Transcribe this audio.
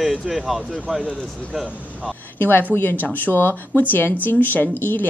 最好、最快乐的时刻。另外，副院长说，目前精神医疗。